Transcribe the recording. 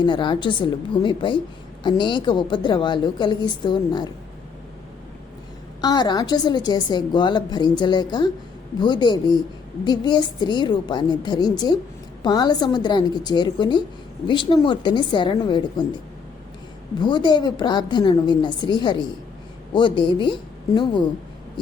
రాక్షసులు భూమిపై అనేక ఉపద్రవాలు కలిగిస్తూ ఉన్నారు. ఆ రాక్షసులు చేసే గోల భరించలేక భూదేవి దివ్య స్త్రీ రూపాన్ని ధరించి పాలసముద్రానికి చేరుకుని విష్ణుమూర్తిని శరణు వేడుకుంది. భూదేవి ప్రార్థనను విన్న శ్రీహరి, ఓ దేవి, నువ్వు